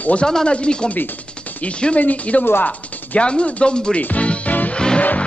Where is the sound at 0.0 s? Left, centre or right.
Left.